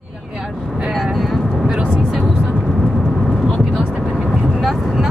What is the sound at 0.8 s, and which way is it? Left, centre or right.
Vehicle, centre.